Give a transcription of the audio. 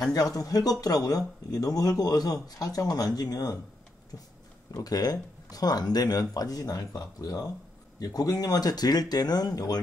단자가 좀 헐겁더라고요. 이게 너무 헐거워서 살짝만 만지면 좀 이렇게 손 안 대면 빠지진 않을 것 같고요. 이제 고객님한테 드릴 때는 이걸.